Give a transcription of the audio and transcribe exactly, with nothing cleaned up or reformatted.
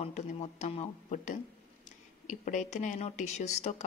ఉంటుంది మొత్తం అవుట్పుట్. ఇప్పుడైతే నేను టిష్యూస్తో.